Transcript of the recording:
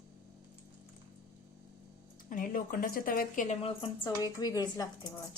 आणि लोखंडाच्या तव्यात केल्यामुळे पण चव एक वेगळीच लागते बघा.